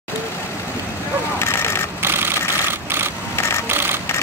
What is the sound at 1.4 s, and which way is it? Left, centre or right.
Vehicle, left.